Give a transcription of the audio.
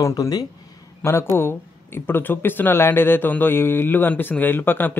ఉంటుంది. మనకు ఇప్పుడు చూపిస్తున్న ల్యాండ్ ఏదైతే ఉందో, ఈ ఇల్లు కనిపిస్తుంది కదా, ఇల్లు పక్కన.